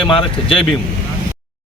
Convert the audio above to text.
Maharashtra, Jai Bhim.